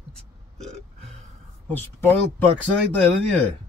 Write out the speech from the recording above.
Well, spoiled backside there, aren't you?